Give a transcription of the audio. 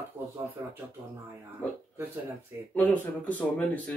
Iratkozzon fel a csatornájára. Köszönöm szépen. Nagyon szépen köszönöm a megnézést.